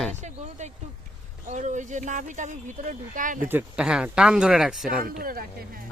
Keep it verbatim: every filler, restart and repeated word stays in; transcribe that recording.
সে গরুটা একটু ওর ওই যে নাভি টাভি ভিতরে ঢুকায় না, ভিতরে হ্যাঁ, টান ধরে রাখছে নাভিটা। টান ধরে রাখে, হ্যাঁ।